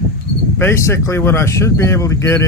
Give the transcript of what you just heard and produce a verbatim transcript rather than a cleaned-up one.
Basically, what I should be able to get